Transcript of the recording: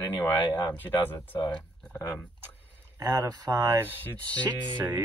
Anyway, she does it, so... Out of 5 Shih Tzu.